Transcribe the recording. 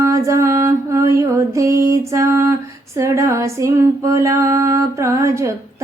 राजा अयोध्येचा सडा सिंपला प्राजक्ता.